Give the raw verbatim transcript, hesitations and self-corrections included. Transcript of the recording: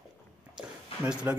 मैं इस तरह।